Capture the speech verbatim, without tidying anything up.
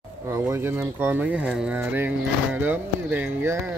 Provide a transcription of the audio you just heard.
Rồi quay cho anh em coi mấy cái hàng đen đốm với đen giá.